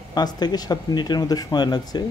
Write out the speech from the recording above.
5 থেকে 7 মিনিটের মতো সময় লাগছে।